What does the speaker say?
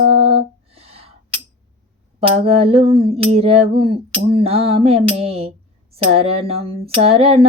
பகலும் இரவும் உன்னாமமே சரணம் சரணம்.